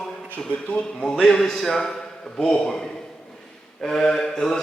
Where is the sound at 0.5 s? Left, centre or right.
Left.